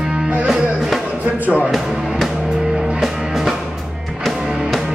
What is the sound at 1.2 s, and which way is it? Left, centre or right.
Music, right.